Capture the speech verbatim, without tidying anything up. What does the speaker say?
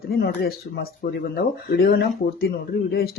ನೋಡ್ರಿ ಎಷ್ಟು ಮಸ್ತ್ ಪೂರಿ ಬಂದವು. ವಿಡಿಯೋನ ಪೂರ್ತಿ ನೋಡ್ರಿ. ವಿಡಿಯೋ ಇಷ್ಟ.